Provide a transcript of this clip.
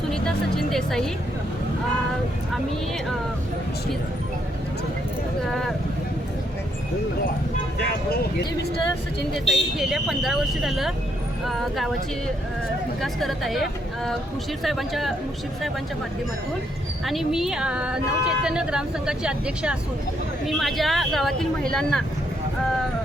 सुनीता सचिन देसाई. आम्ही माझे मिस्टर सचिन देसाई गेल्या 15 वर्ष झालं गावाची विकास करत आहे मुश्रीफ साहेबांच्या माध्यमातून आणि मी नवचैतन्य ग्रामसंघाची अध्यक्ष असून मी माझ्या गावातील महिलांना.